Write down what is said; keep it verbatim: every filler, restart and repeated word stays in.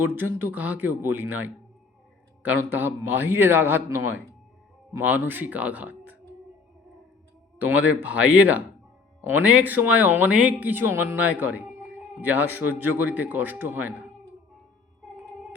পর্যন্ত কাহাকেও বলি নাই, কারণ তাহা বাহিরের আঘাত নয়, মানসিক আঘাত। তোমাদের ভাইয়েরা অনেক সময় অনেক কিছু অন্যায় করে, যাহা সহ্য করিতে কষ্ট হয় না।